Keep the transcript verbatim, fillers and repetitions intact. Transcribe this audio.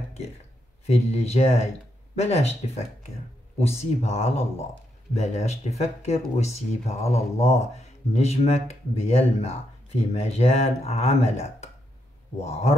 في اللي جاي، بلاش تفكر وسيبها على الله، بلاش تفكر وسيبها على الله. نجمك بيلمع في مجال عملك وعرض.